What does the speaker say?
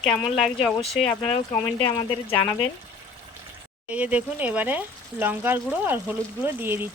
কেমন লাগছে অবশ্যই আপনারাও কমেন্টে আমাদের জানাবেন। এই যে দেখুন, এবারে লঙ্কার গুঁড়ো আর হলুদ গুঁড়ো দিয়ে দিচ্ছি।